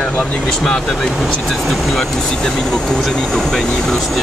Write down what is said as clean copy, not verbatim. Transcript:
Hlavně když máte venku 30 stupňů, tak musíte mít okouřený topení prostě.